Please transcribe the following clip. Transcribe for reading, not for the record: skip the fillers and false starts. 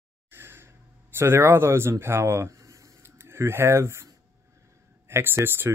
So there are those in power who have access to